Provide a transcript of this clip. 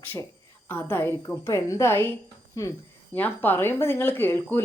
പക്ഷേ അതായിരിക്കും. ഇപ്പം എന്തായി? ഞാൻ പറയുമ്പോൾ നിങ്ങൾ കേൾക്കൂല.